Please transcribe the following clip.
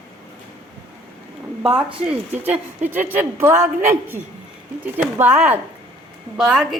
বাঘ সেজেছে। এটা এটা একটা বাঘ নাকি? এটা একটা বাঘ, বাঘ।